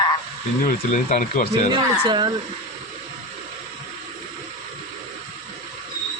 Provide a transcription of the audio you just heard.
പിന്നെ വിളിച്ചില്ല, ഇനി തണുക്ക് കുറച്ച് പിന്നെ നേരം. വിളിച്ചാ.